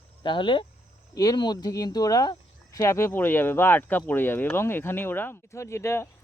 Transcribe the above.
তাহলে এর মধ্যে কিন্তু ওরা ট্র্যাপে পড়ে যাবে বা আটকা পড়ে যাবে এবং এখানে ওরা যেটা।